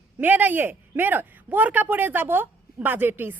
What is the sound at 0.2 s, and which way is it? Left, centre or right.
A man's voice, right.